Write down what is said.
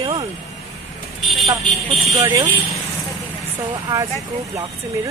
हो, सब कुछ गर्यो। सो आजको भ्लग चाहिँ मेरो।